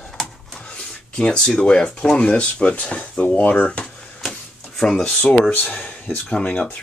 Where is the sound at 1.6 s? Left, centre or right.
Centre.